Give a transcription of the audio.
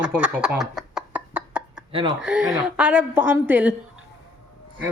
Pump খাও, pump. এ নাও, এ নাও। আরে পাম তেল।